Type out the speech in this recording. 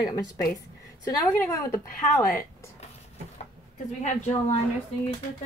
I got my space. So now we're going to go in with the palette because we have gel liners to use with.